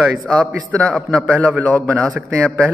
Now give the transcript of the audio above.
Guys, आप इस तरह अपना पहला व्लॉग बना सकते हैं। पहले।